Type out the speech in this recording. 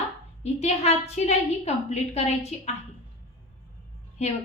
इथे हात शिलाई ही कंप्लीट करायची आहे. हे बघा.